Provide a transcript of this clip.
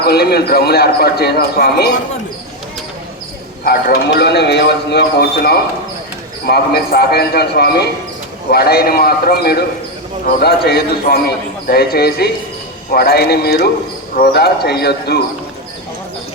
మేము డ్రమ్ములు ఏర్పాటు చేసాం స్వామి. ఆ డ్రమ్ములోనే వేయవలసిందిగా కోరుతున్నాం. మాకు మీరు సహకరించండి స్వామి. వడాయిని మాత్రం మీరు వృధా చేయొద్దు స్వామి. దయచేసి వడాయిని మీరు వృధా చేయొద్దు.